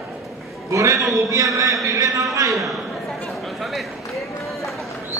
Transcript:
Moreno Gutiérrez Milena Mayra.